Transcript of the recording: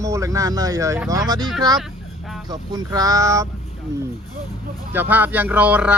โมเหลืองหน้าเนยเลยสวัสดีครับ ขอบคุณครับ เจ้าภาพยังรอเรา